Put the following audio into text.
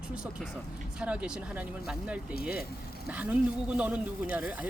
출석해서 살아계신 하나님을 만날 때에 나는 누구고 너는 누구냐를.